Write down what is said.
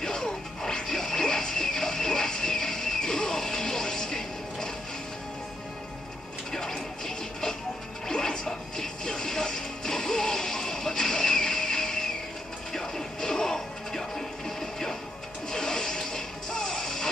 You won't escape.